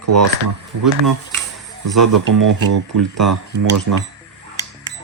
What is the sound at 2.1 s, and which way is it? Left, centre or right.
Speech, right.